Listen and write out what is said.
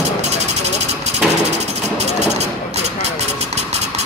Not that cold? Yeah. Okay, kind of is.